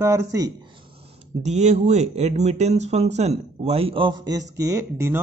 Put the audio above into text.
प्रकार से दिए हुए admittance function Y of S के।